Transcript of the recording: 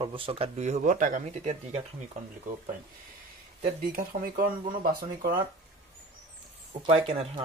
সৰ্বোচ্চ ঘাত 2 হ'ব, তাক আমি তেতিয়া দ্বিঘাত সমীকৰণ বুলি ক'ব পাৰিম। এতিয়া দ্বিঘাত সমীকৰণবোৰো বাছনি কৰাৰ উপায় কেনেধৰণৰ?